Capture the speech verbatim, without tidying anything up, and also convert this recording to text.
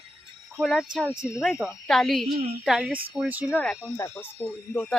খোলার ছাল ছিল, তাই তো? টালি, টালির স্কুল ছিল। আর এখন দেখো স্কুল দোতলা।